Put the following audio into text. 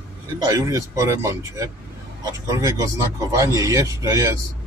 Chyba już jest po remoncie, aczkolwiek oznakowanie jeszcze jest.